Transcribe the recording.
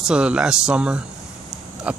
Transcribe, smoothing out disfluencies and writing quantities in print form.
So last summer, I